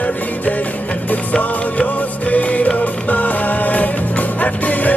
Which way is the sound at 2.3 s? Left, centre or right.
Left.